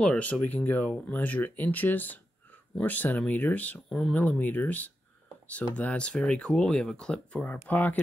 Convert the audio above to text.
So we can go measure inches or centimeters or millimeters. So that's very cool. We have a clip for our pocket.